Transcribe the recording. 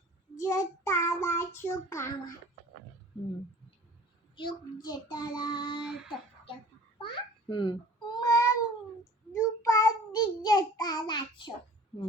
जेताला कामात. एक जेताला पप्पा. मग दुपारी जेताला.